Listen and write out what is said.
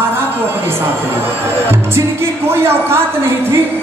को अपने साथ लिया, जिनकी कोई औकात नहीं थी।